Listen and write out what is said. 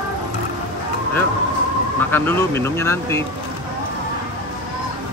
Ayo, makan dulu, minumnya nanti.